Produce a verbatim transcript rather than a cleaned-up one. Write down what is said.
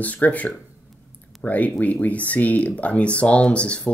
Scripture, right? We, we see, I mean, Psalms is full